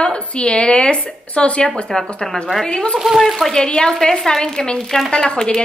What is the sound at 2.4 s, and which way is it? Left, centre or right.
Speech, centre.